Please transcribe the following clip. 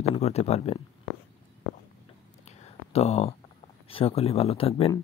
করতে পারবেন। তো সকলে ভালো থাকবেন।